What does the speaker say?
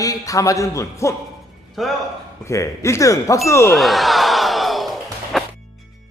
다 맞은 분 손! 저요. 오케이, 1등 박수!